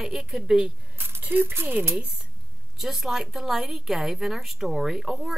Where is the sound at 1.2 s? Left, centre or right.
Right.